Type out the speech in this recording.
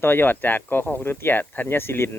ต่อยอดจากกขเตี้ยธัญศิริน